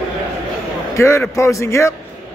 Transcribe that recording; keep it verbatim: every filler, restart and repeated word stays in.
Good, opposing hip.